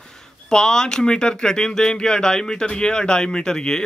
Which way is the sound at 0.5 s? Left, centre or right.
Centre.